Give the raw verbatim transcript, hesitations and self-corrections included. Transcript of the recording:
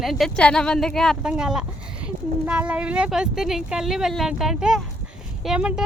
అంటే చాలా మందికి అర్థం కాల. నా లైవ్లోకి వస్తే నేను కల్లి బల్లి అంట అంటే ఏమంటారు?